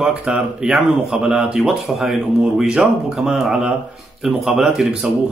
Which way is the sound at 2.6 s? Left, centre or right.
Centre.